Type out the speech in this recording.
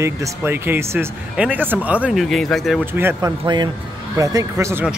Big display cases, and they got some other new games back there, which we had fun playing. But I think Crystal's gonna